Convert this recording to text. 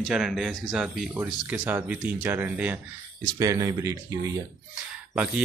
3-4 अंडे हैं इसके साथ भी, और इसके साथ भी 3-4 अंडे हैं। इस पेयर ने भी ब्रीड की हुई है। बाकी।